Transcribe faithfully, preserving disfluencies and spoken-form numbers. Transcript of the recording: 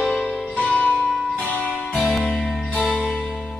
(no speech)